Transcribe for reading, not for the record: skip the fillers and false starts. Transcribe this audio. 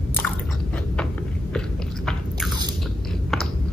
(no speech)